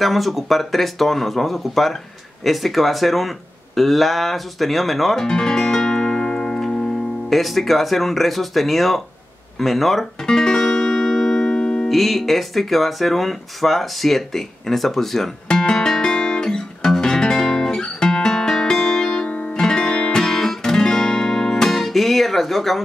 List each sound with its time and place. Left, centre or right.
0.0 s speech: centre
5.2 s music: centre
6.6 s speech: centre
10.2 s music: centre
11.9 s speech: centre
15.4 s music: left
15.8 s guitar: centre
19.2 s guitar: left
19.6 s guitar: left; by 22.8 s centre